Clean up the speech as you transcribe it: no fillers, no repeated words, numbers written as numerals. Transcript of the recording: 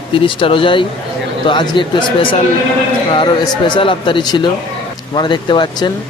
30টা রোজাই। তো আজকে একটু স্পেশাল, আরও স্পেশাল আফতারি ছিল, আপনারা দেখতে পাচ্ছেন।